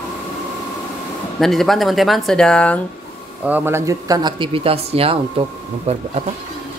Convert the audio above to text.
Dan di depan teman-teman sedang melanjutkan aktivitasnya untuk